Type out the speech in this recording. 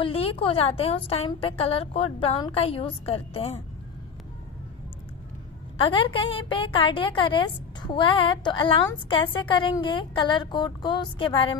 Leak हो जाते हैं, उस टाइम पे colour code brown का यूज़ करते हैं। अगर कहीं पे कार्डियक अरेस्ट हुआ है तो अनाउंस कैसे करेंगे कलर कोड को, उसके बारे में।